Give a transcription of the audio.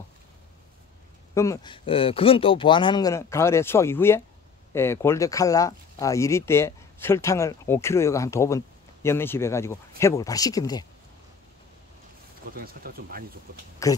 그러면 그건 또 보완하는 거는 가을에 수확 이후에 골드 칼라 1리 때 설탕을 5kg 여가 한 두 번 연면십 해가지고 회복을 바로 시키면 돼. 보통 설탕 좀 많이 줬거든요.